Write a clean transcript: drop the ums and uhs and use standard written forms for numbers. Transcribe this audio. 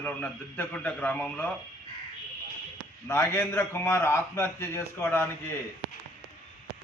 ఉన్న దుద్దెకుంట గ్రామంలో నాగేంద్ర కుమార్ ఆత్మహత్య చేసుకోవడానికి.